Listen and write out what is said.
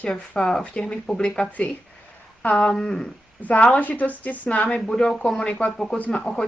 V těch mých publikacích. Záležitosti s námi budou komunikovat, pokud jsme ochotní.